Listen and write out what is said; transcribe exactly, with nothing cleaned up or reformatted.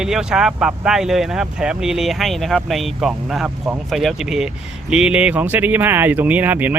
เลี้ยวช้าปรับได้เลยนะครับ แถมรีเลย์ให้นะครับในกล่องนะครับของไฟเลี้ยว จี พี รีเลย์ของ แซด ยี่สิบห้า อยู่ตรงนี้นะครับเห็นไหม